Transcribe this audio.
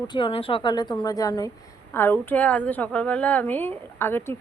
উঠি অনেক সকালে, তোমরা জানোই। আর উঠে আজকে সকালবেলা আমি আগে টিফিন।